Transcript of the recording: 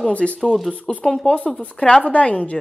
Alguns estudos, os compostos do cravo da Índia.